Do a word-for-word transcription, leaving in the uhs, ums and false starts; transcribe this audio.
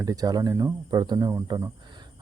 చాలా నేను పెడుతూనే ఉంటాను.